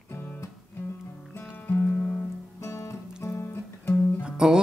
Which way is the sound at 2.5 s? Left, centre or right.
Left.